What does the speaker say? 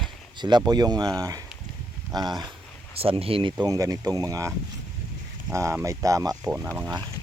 Sila po yung sanhi nitong ganitong mga may tama po na mga.